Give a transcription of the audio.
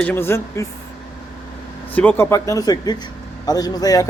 Aracımızın üst sibop kapaklarını söktük. Aracımızda yağ